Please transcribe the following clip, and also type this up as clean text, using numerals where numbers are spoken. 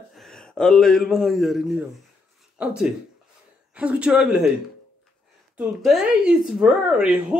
Alla ilmahan yariniyo. Abti, maxaad ku jawaabi lahayd? Today is very.